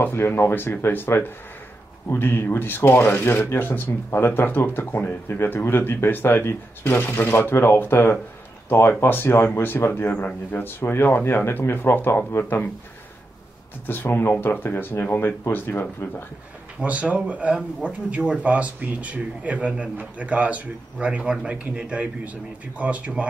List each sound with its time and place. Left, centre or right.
0.0 s speech: left
13.8 s speech: left
16.8 s speech: right